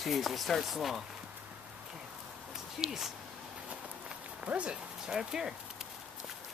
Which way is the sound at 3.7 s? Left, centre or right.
Centre.